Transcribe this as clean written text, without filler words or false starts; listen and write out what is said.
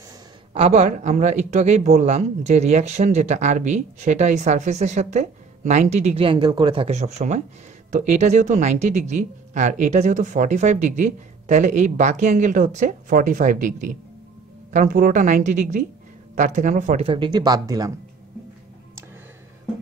আবার আমরা একটু আগেই বললাম যে রিয়াকশন যেটা আরবি, সেটা এই সারফেসের সাথে 90 ডিগ্রি অ্যাঙ্গেল করে থাকে সবসময়। তো এটা যেহেতু 90 ডিগ্রি আর এটা যেহেতু 45 ডিগ্রি, তাহলে এই বাকি অ্যাঙ্গেলটা হচ্ছে 45 ডিগ্রি, কারণ পুরোটা 90 ডিগ্রি, তার থেকে আমরা 45 ডিগ্রি বাদ দিলাম।